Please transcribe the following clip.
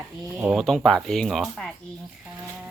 โอ้ต้องปาดเองเหรอ ต้องปาดเองค่ะ